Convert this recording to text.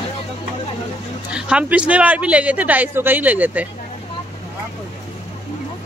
हम पिछले बार भी ले गए थे, 250 का ही ले गए थे।